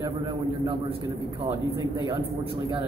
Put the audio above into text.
Never know when your number is going to be called. Do you think they unfortunately got